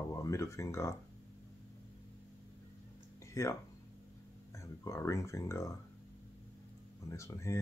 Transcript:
Our middle finger here, and we put our ring finger on this one here.